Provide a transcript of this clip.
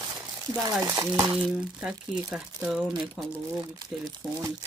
Embaladinho, tá aqui cartão, né, com a logo, telefone.